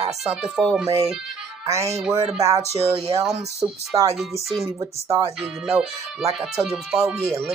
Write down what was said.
Got something for me. I ain't worried about you. Yeah, I'm a superstar. Yeah, you see me with the stars. Yeah, you know, like I told you before. Yeah, let